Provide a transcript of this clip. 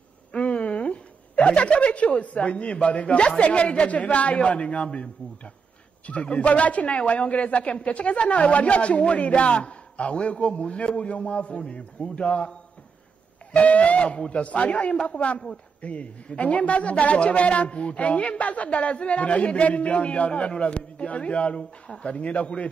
Ekyo tubikyusa. Bwe nnyimba Just engeri gye kivaayo. Ne ngamba empuuta. Kitegeeza. Gwe lwaki nawe wayongerezako empuuta? Kitegeeza nawe wali okiwulira. Aweeko munne buli omu afuna empuuta. Mpuuta. Wali oyimba kuba mpuuta. Ennyimba zo ddala kibeera, ennyimba zo ddala zibeera mu hidden meaning. Ebijanjaalo, era nolaba ebijanjaalo. Kati ngenda kuleeta.